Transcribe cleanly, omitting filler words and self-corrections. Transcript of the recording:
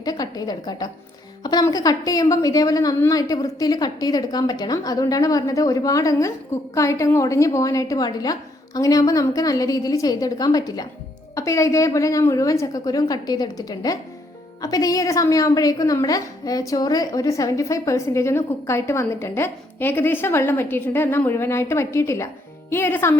Cut ചെയ്തെടുക്കാം കേട്ടോ. അപ്പോൾ നമുക്ക് കട്ട് ചെയ്യുമ്പം ഇതേപോലെ നന്നായിട്ട് വൃത്തിയിൽ കട്ട് ചെയ്തെടുക്കാൻ പറ്റണം. അതുകൊണ്ടാണ് പറഞ്ഞത് ഒരുപാടങ്ങ് കുക്കായിട്ട് അങ്ങ് ഉടഞ്ഞു പോകാനായിട്ട് പാടില്ല. അങ്ങനെയാകുമ്പോൾ നമുക്ക് നല്ല രീതിയിൽ ചെയ്തെടുക്കാൻ പറ്റില്ല. അപ്പോൾ ഇതേപോലെ ഞാൻ മുഴുവൻ ചക്കക്കുരുവും കട്ട് ചെയ്തെടുത്തിട്ടുണ്ട്. അപ്പോൾ ഇത് ഈ ഒരു സമയമാകുമ്പോഴേക്കും നമ്മുടെ ചോറ് ഒരു 75% ഒന്ന് കുക്കായിട്ട് വന്നിട്ടുണ്ട്. ഏകദേശം വെള്ളം വറ്റിയിട്ടുണ്ട്, എന്നാൽ മുഴുവനായിട്ട് വറ്റിയിട്ടില്ല. ഈ ഒരു സമയം.